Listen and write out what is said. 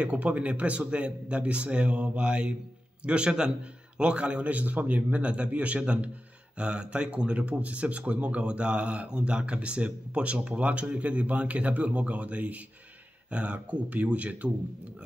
Kupovine presude da bi se još jedan lokalni, on neću da spominjem imena, da bi još jedan tajkun u Republici Srpskoj mogao da onda kad bi se počelo povlačenje kredit banke, da bi on mogao da ih kupi i uđe tu.